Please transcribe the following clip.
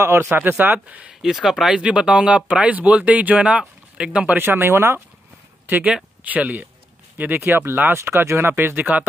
और साथ ही साथ इसका प्राइस भी बताऊंगा। प्राइस बोलते ही जो है ना एकदम परेशान नहीं होना, ठीक है। चलिए ये देखिए आप लास्ट का जो है ना पेज दिखाता।